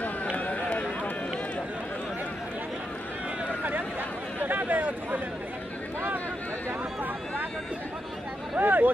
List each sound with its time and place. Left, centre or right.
0.4 s run: left
3.4 s a sound: right
4.4 s chatter: right
8.5 s speech: right